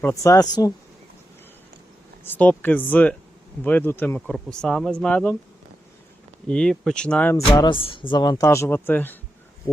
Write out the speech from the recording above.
Процесу. Стопки з видутими корпусами з медом. І починаємо зараз завантажувати.